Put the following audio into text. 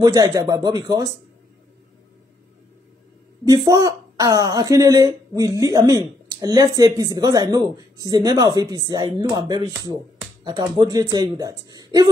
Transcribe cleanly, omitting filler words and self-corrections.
Mo ja ìjà gbàgbọ́ because before Akindele, I mean, I left APC, because I know she's a member of APC. I know, I'm very sure. I can boldly tell you that. Even.